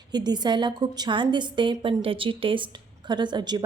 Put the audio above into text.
ही दिसायला खूप छान दिसते, पण त्याची टेस्ट खरंच अजिबात.